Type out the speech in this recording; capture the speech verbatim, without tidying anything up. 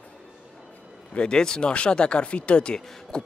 Vedeți? No, așa dacă ar fi tăte, cu